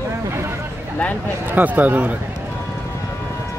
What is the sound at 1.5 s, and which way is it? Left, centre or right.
Speech, right.